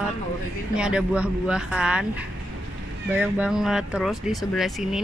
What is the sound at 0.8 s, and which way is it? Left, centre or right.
Speech, centre.